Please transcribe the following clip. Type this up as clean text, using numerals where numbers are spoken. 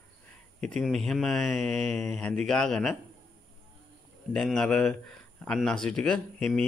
ඉතින් මෙහෙම හැඳි ගාගෙන දැන් අර අන්නාසි ටික.